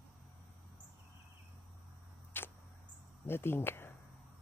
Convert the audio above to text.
Nothing.